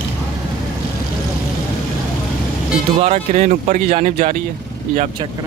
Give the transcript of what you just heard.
दोबारा क्रेन ऊपर की जानिब जा रही है, ये आप चेक करें।